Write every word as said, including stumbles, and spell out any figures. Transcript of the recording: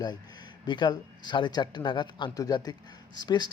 বিকাল সাড়ে চারটে নাগাদ আন্তর্জাতিক স্পেস।